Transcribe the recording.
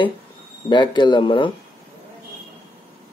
బ్యాక్కి వెళ్దాం మనం.